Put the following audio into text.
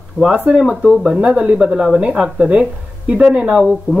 ವಾಸನೆ ಮತ್ತು ಬಣ್ಣದಲ್ಲಿ ಬದಲಾವಣೆ ಆಗ್ತದೆ. ಇದನ್ನೇ ನಾವು.